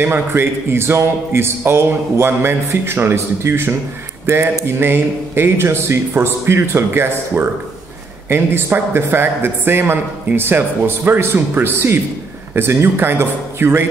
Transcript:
Szeemann created his own one-man fictional institution that he named Agency for Spiritual Guestwork. And despite the fact that Szeemann himself was very soon perceived as a new kind of curator